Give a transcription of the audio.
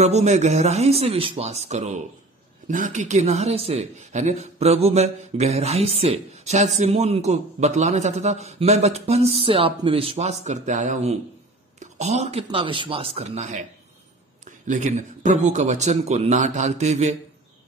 प्रभु में गहराई से विश्वास करो, ना कि किनारे से, है ना। प्रभु में गहराई से। शायद सिमोन को बतलाना चाहता था, मैं बचपन से आप में विश्वास करते आया हूं, और कितना विश्वास करना है। लेकिन प्रभु का वचन को ना टालते हुए।